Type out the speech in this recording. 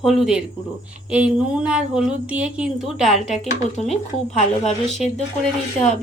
হলুদের গুঁড়ো। এই নুন আর হলুদ দিয়ে কিন্তু ডালটাকে প্রথমে খুব ভালোভাবে সেদ্ধ করে নিতে হবে।